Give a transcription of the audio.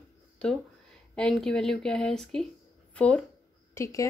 तो एन की वैल्यू क्या है इसकी? 4, ठीक है।